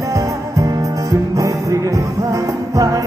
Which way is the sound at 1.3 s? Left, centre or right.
Right.